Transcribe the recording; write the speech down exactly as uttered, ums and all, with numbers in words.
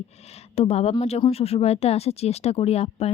তো বাবা মা যখন শ্বশুরবাড়িতে আসার চেষ্টা করি আপ্যায়ন।